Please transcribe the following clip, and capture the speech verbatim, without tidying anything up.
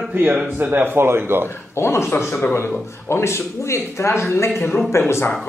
Appearance that they are following God. Ono što se dogodilo, oni su uvijek tražili neke rupe u zakonu.